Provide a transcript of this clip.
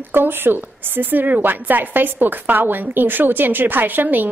公署14日晚在 Facebook 发文，引述建制派声明。